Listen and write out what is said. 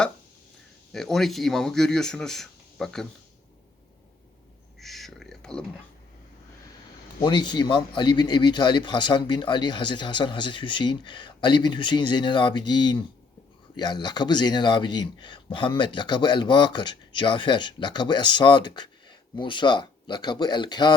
12 imamı görüyorsunuz. Bakın. Şöyle yapalım mı? 12 imam Ali bin Ebi Talip, Hasan bin Ali, Hazreti Hasan, Hazreti Hüseyin, Ali bin Hüseyin Zeynel Abidin, yani lakabı Zeynel Abidin, Muhammed lakabı El Bakır, Cafer lakabı Es-Sadık, Musa lakabı El